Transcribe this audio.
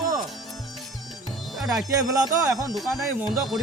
রাতের বেলা তো এখন দোকানদারি বন্ধ করি।